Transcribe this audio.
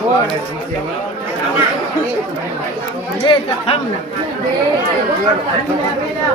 นี่จะค่ำนะ